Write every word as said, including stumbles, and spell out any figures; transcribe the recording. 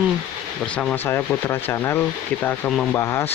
Bersama saya Putra Channel, kita akan membahas.